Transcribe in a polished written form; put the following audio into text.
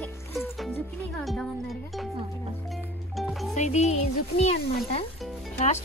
Zucchini వద్దామన్నారుగా. So ఇది zucchini అనమాట. Last.